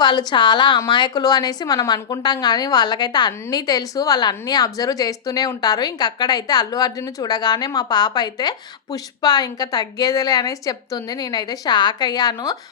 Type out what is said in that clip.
వాళ్ళు చాలా అమాయకులు అనేసి మనం అనుకుంటాం, కానీ వాళ్ళకైతే అన్నీ తెలుసు. వాళ్ళు అన్నీ అబ్జర్వ్ చేస్తూనే ఉంటారు. ఇంక అక్కడైతే అల్లు అర్జున్ చూడగానే మా పాప అయితే పుష్ప ఇంకా తగ్గేదిలే అనేసి చెప్తుంది. నేనైతే షాక్ అయ్యాను.